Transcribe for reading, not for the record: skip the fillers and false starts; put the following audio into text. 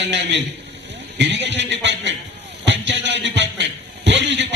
అన్యాయమైంది. Irrigation department, Panchayati Raj department, police department.